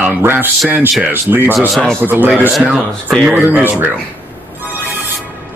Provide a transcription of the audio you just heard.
Raf Sanchez leads us off with the latest now from northern Israel.